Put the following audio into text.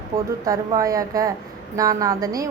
அப்போது தருவாயாக. நான் அதனை.